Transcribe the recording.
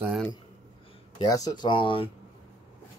In. Yes, it's on.